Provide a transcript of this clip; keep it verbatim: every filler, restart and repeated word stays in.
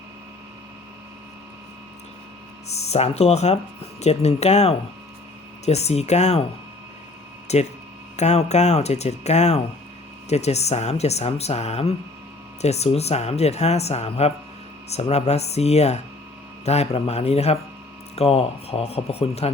สามตัวครับ เจ็ดหนึ่งเก้า เจ็ดสี่เก้า เจ็ดเก้าเก้า เจ็ดเจ็ดเก้า เจ็ดเจ็ดสาม เจ็ดสามสาม เจ็ดศูนย์สาม เจ็ดห้าสาม ครับสำหรับรัสเซีย ได้ประมาณนี้นะครับ ก็ขอขอบพระคุณท่าน